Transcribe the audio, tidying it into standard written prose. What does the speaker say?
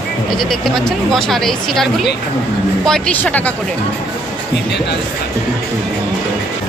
এই যে দেখতে পাচ্ছেন বসার এই সিটারগুলি 3500 টাকা করে।